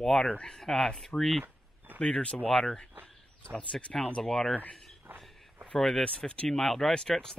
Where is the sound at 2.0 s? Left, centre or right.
Left.